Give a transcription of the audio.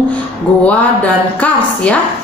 goa, dan kars ya.